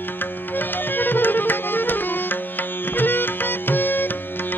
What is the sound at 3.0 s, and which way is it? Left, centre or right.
Music, left.